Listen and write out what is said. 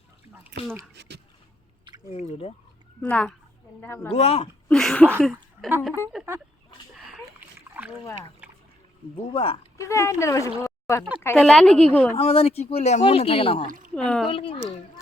না। এই যেটা। না। গুয়া। বুবা। তাহলে আমি কি কই? আমরা জানি কি কইলে মনে থাকে না। কলকি।